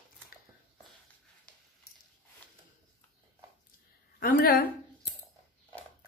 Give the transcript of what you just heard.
আমরা।